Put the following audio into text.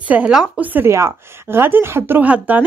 سهلة وسريعة. غادي نحضروا هاد.